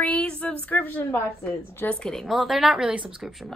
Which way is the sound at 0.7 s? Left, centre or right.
Left.